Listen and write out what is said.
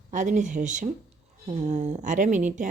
അതിനുശേഷം അര മിനിറ്റ്.